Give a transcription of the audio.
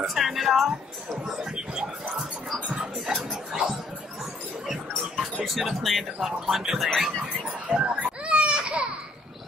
Turn it off. We should have planned to go to Wonderland.